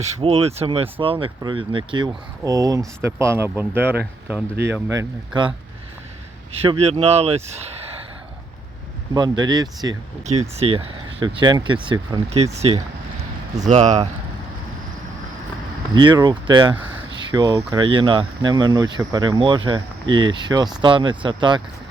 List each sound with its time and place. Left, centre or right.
0.0 s speech: right
6.5 s speech: right
9.1 s speech: centre
16.0 s speech: centre